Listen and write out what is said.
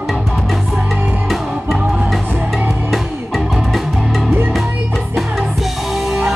Same old ball and chain. You know you just gotta say.